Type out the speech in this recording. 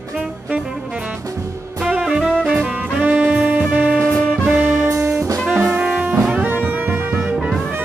(no speech)